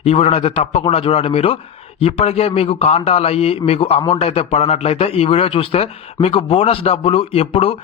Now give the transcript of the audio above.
ఈ వీడియోని అయితే తప్పకుండా చూడండి. మీరు ఇప్పటికే మీకు కాంటాలు అయ్యి మీకు అమౌంట్ అయితే పడనట్లయితే ఈ వీడియో చూస్తే మీకు బోనస్ డబ్బులు ఎప్పుడు